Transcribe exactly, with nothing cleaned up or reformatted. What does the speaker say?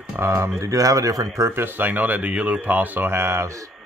Um, they do have a different purpose. I know that the U-loop also has